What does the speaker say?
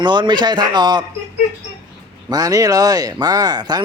โน้นไม่ใช่ทางออก มานี่เลย มาทาง